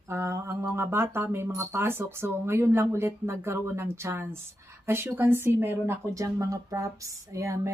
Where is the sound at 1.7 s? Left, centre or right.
Right.